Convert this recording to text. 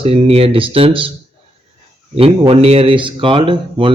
In a distance in 1 year is called 1.